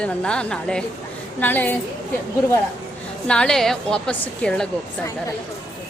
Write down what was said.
ನನ್ನ ನಾಳೆ ಗುರುವಾರ, ನಾಳೆ ವಾಪಸ್ ಕೇರಳಕ್ಕೆ ಹೋಗ್ತಾ ಇದ್ದಾರೆ.